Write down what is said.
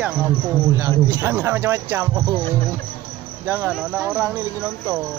Yang apa lah. Jangan macam-macam. Oh. Jangan, anak orang ni lagi nonton.